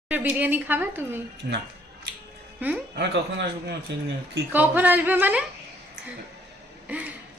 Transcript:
বিরিয়ানি খাবে তুমি? না। হুম? আমি কখন আসবো কোনো ঠিক নেই। কি খাবো? কখন আসবে মানে?